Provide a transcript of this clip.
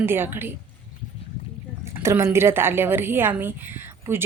मंदिराकडे. तर मंदिरात आल्यावरही आम्ही पूजा.